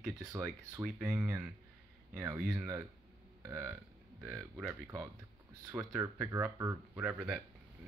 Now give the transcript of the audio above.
Just like sweeping and, you know, using the whatever you call it, the Swiffer picker up or whatever that